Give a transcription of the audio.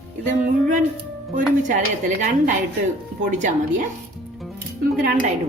ഇത് മുഴുവൻ ഒരുമിച്ച് അരയത്തില്ല, രണ്ടായിട്ട് പൊടിച്ചാൽ മതിയേ. നമുക്ക് രണ്ടായിട്ട്.